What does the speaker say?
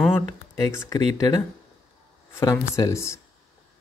Not excreted from cells.